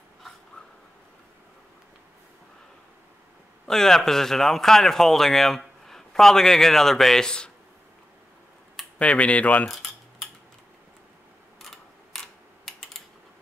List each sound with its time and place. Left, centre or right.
3.6 s speech: centre
8.9 s speech: left
9.7 s keys jangling: centre
11.6 s a sound: centre